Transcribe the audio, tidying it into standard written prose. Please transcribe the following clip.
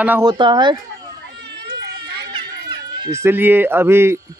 होता है, इसलिए अभी।